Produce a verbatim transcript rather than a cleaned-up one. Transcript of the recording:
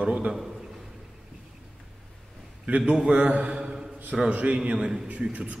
Народа. Ледовое сражение на Чудском.